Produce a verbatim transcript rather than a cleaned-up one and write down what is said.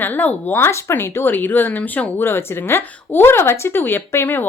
நல்லா வாஷ் பண்ணிவிட்டு ஒரு இருபது நிமிஷம் ஊற வச்சுருங்க. ஊற வச்சுட்டு எப்பயுமே.